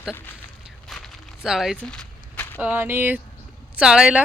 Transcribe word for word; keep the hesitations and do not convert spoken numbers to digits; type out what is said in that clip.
चाळायचं आणि चाळायला.